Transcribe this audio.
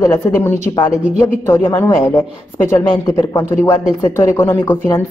Della sede municipale di via Vittorio Emanuele, specialmente per quanto riguarda il settore economico-finanziario.